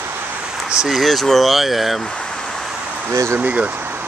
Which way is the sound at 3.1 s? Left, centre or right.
Right.